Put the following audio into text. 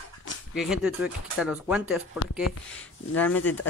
Ok, gente, tuve que quitar los guantes porque realmente.